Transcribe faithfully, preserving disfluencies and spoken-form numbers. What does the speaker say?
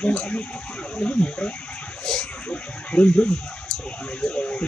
រុញរុញ។